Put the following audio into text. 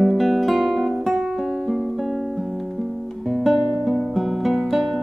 (no speech)